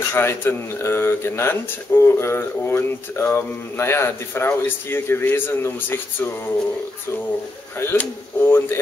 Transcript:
Genannt. Und naja, die Frau ist hier gewesen, um sich zu heilen, und